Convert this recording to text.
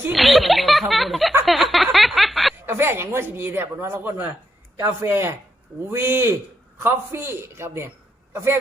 คิงเลยครับ กาแฟหยังว่าสิดีแท้ เพิ่นว่า ลางคนว่า กาแฟวีคอฟฟี่ครับเนี่ย กาแฟ